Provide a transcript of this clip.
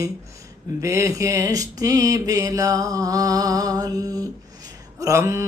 বেহেশতি Bilal.